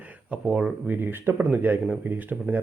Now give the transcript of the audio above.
അപ്പോൾ വീഡിയോ ഇഷ്ടപ്പെടുന്നു വിചാരിക്കുന്നു. വീഡിയോ ഇഷ്ടപ്പെടുന്ന.